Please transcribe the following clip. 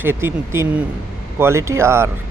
এই তিন কোয়ালিটি। আর।